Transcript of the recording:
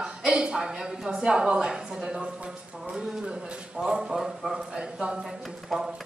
Anytime, yeah, because, yeah, well, like I said, I don't want to bore you, I don't get to bore.